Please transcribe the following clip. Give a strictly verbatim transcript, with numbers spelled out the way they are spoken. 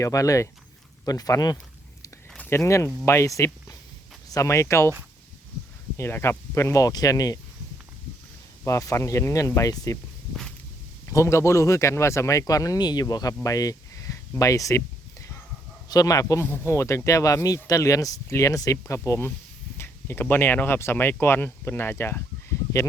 ยวมาเลยเพิ่นฝัน เห็นเงินใบสิบ สมัยเก่า นี่แหละครับ เพิ่นบอกแค่นี้ ว่าฝันเห็นเงินใบสิบ ผมก็บ่รู้คือกันว่าสมัยก่อนมันมีอยู่บ่ครับใบ ใบสิบ ส่วนมากผมรู้ตั้งแต่ว่ามีแต่เหรียญเหรียญสิบครับผม นี่ก็บ่แน่เนาะครับ สมัยก่อนเพิ่นน่าจะเห็น